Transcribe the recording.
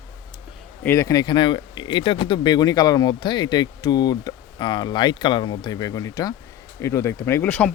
এই দেখেন এখানে এটা কিন্তু বেগুনি কালারের মধ্যে, এটা একটু লাইট কালারের মধ্যে বেগুনিটা, এটাও দেখতে পারেন। এগুলো।